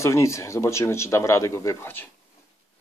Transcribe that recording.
Pracownicy. Zobaczymy, czy dam radę go wypchać.